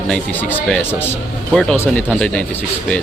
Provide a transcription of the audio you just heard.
96 pesos. 4,896 pesos.